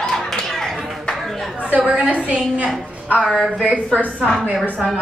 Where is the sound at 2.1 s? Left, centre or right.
Right.